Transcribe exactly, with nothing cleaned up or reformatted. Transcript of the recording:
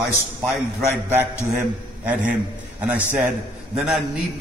I smiled right back to him, at him, and I said, then I need